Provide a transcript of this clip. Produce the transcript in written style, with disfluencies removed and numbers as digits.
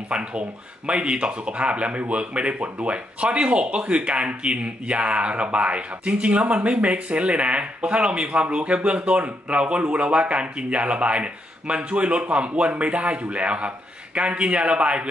ฟันธงไม่ดีต่อสุขภาพและไม่ work ไม่ได้ผลด้วย ข้อที่ 6 ก็คือการกินยาระบายครับ จริง ๆ แล้วมันไม่ make sense เลยนะเพราะถ้าเรามีความรู้แค่เบื้องต้น เราก็รู้แล้วว่าการกินยาระบายเนี่ยมันช่วยลดความอ้วนไม่ได้อยู่แล้วครับ การกินยาระบายคือ